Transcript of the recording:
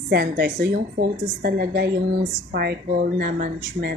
Center. So, yung photos talaga, yung Sparkle na management.